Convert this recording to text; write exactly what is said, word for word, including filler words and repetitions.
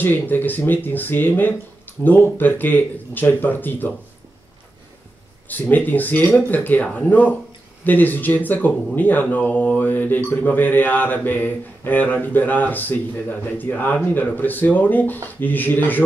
Gente che si mette insieme non perché c'è il partito, si mette insieme perché hanno delle esigenze comuni, hanno eh, le primavere arabe era liberarsi da, dai tiranni, dalle oppressioni, i gilets.